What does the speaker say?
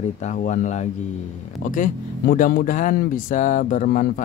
Pemberitahuan lagi. Oke, mudah-mudahan bisa bermanfaat.